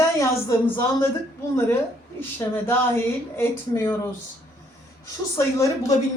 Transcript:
Yazdığımızı anladık. Bunları işleme dahil etmiyoruz. Şu sayıları bulabilmek.